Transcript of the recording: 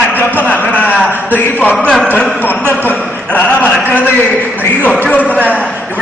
തങ്കപ്പനല്ലടാ, നീ പൊന്നപ്പൻ പൊന്നപ്പൻ. എടാ മറക്കാതെ നീ ഒറ്റ.